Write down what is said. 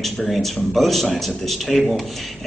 Experience from both sides of this table.